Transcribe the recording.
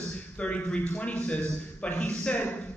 33:20 says, but he said,